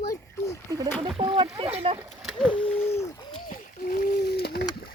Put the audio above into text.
तिकडे कुठे पाहू वाटते तुला?